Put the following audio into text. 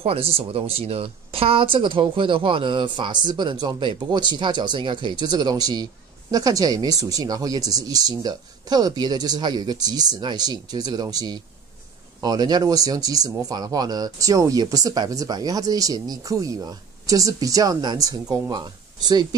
换的是什么东西呢？他这个头盔的话呢，法师不能装备，不过其他角色应该可以。就这个东西，那看起来也没属性，然后也只是一星的。特别的就是它有一个即死耐性，就是这个东西。哦，人家如果使用即死魔法的话呢，就也不是100%，因为它这里写にくい嘛，就是比较难成功嘛，所以。